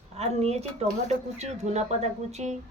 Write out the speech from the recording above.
আর নিয়েছি টমেটো কুচি, ধনেপাতা কুচি।